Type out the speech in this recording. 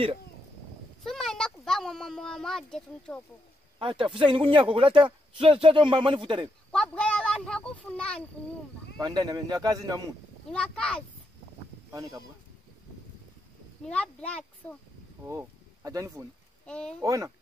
Sumaenda kubamwa mwa mwaje tumchopo. Ata fusa ini kunyako kulata susa mama nifuta lero. Kwabwera vanthu akufunani kunyumba. Pandani amene akazi ndi amuna? Ni wakazi. Pane kabwa. Ni wa black so. Oh, atanifuna. Eh. Ona.